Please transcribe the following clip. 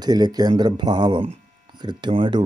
കേന്ദ്രഭാവം കൃത്യമായിട്ട്.